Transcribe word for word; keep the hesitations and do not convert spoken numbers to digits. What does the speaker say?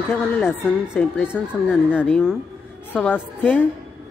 वाले लेसन से प्रश्न समझाने जा रही हूँ। स्वास्थ्य।